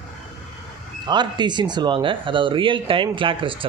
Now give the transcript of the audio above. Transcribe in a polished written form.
ஆர்டிசின்னு சொல்லுவாங்க, அதாவது real time clock register.